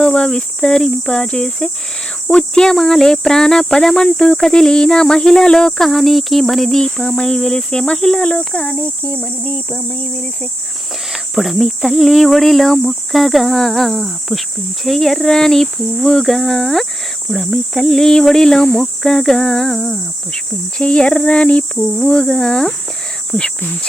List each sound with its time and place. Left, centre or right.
0.0 s speech: centre
8.2 s a sound: left
11.1 s speech: centre